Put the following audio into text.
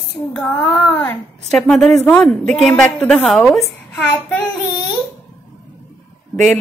Gone. Stepmother is gone. They came back to the house. Happily. They